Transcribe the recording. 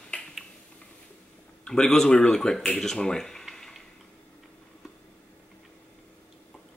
But it goes away really quick, like it just went away.